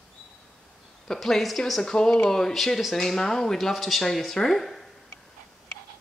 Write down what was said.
But please give us a call or shoot us an email. We'd love to show you through.